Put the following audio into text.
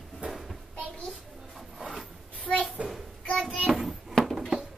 Baby. First, go.